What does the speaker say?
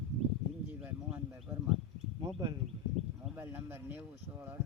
Bhimjibhai Mohanbhai Parmar. Mobile number? Mobile number 9016.